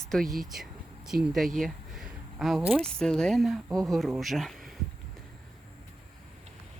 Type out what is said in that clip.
Стоїть, тінь дає. А ось зелена огорожа.